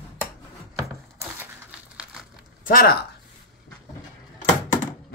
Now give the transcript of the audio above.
Ta-da!